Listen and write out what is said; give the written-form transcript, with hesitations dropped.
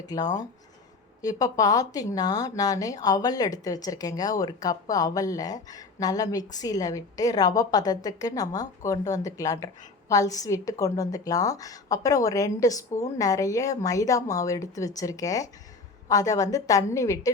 இப்போ பார்த்தீங்கன்னா, நான் அவல் எடுத்து வச்சுருக்கேங்க. ஒரு கப்பு அவலில் நல்லா மிக்சியில் விட்டு ரவை பதத்துக்கு நம்ம கொண்டு வந்துக்கலாம். பல்ஸ் விட்டு கொண்டு வந்துக்கலாம். அப்புறம் ஒரு 2 ஸ்பூன் நிறைய மைதா மாவு எடுத்து வச்சுருக்கேன். அதை வந்து தண்ணி விட்டு.